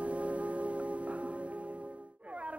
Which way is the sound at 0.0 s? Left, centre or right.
Right.